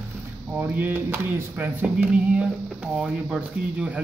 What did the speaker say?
और ये इतनी एक्सपेंसिव भी नहीं है और ये बर्ड्स की जो हेल्थ।